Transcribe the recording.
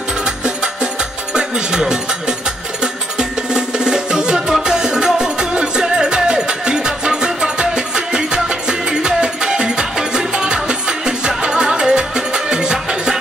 Plec și eu. Sunt toate româncele, sunt toate țigancile, mamă și jale.